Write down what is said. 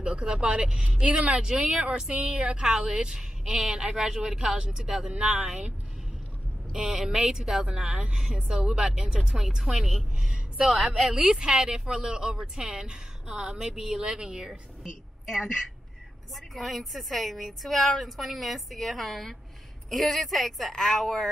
Because I bought it either my junior or senior year of college, and I graduated college in 2009, in May 2009, and so we're about to enter 2020. So I've at least had it for a little over 10, maybe 11 years. And it's going to take me 2 hours and 20 minutes to get home. It usually takes an hour.